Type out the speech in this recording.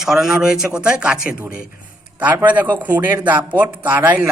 ছড়ানো রয়েছে কোথায়? কাছে দূরে। তারপরে দেখো খুঁড়ের দাপট তারাই।